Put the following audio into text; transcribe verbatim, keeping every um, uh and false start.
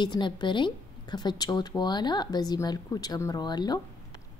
ነበረኝ፣ ከፈጨሁት በኋላ በዚህ መልኩ ጨምረዋለሁ።